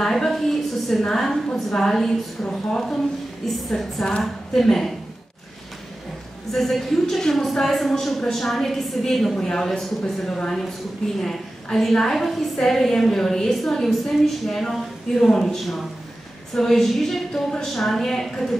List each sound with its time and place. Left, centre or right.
0.0 s a woman's voice: centre
6.5 s a woman's voice: centre